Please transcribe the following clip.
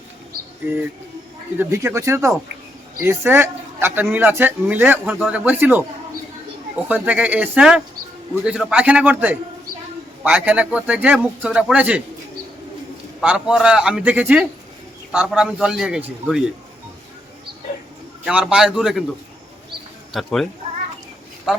কি যে ভিক্ষে করছিল তো, এসে একটা মিল আছে, মিলে ওখানে দরজা বসেছিল। ওখান থেকে এসে ও গেছিল পায়খানা করতে। পায়খানা করতে যেয়ে মুখ ছবিটা পড়েছে। তারপর আমি দেখেছি, তারপর আমি জল নিয়ে গেছি দৌড়িয়ে। আমার বাড়ি দূরে কিন্তু। তারপরে? তারপর।